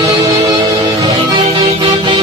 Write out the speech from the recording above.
(no speech)